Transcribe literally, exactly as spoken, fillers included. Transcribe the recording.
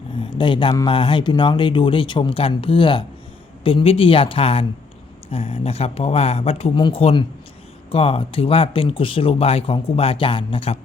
ได้นำมาให้พี่น้องได้ดูได้ชมกันเพื่อเป็นวิทยาทาน นะครับ เพราะว่าวัตถุมงคล ก็ถือว่าเป็นกุศโลบายของครูบาอาจารย์นะครับ